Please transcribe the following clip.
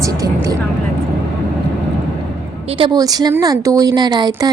Chicken দিয়ে। এটা বলছিলাম না দই না রায়তা।